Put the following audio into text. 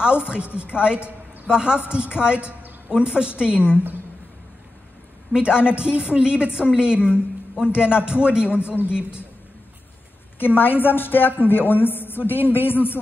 Aufrichtigkeit, Wahrhaftigkeit und Verstehen. Mit einer tiefen Liebe zum Leben und der Natur, die uns umgibt. Gemeinsam stärken wir uns, zu den Wesen zu